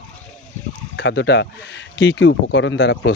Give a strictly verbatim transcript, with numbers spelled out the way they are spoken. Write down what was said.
খাদ্যটা কী কী উপকরণ দ্বারা।